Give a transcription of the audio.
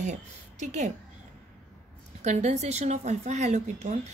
है, ठीक है। Condensation of alpha haloketone.